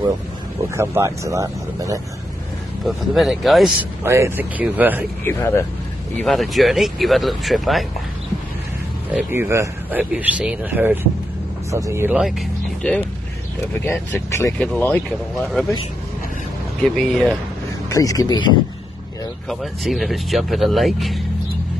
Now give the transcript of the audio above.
We'll come back to that in a minute. But for the minute, guys, I think you've had a journey. You've had a little trip out. I hope you've seen and heard something you like. If you do, don't forget to click and like and all that rubbish. Give me, please give me, comments, even if it's jumping a lake.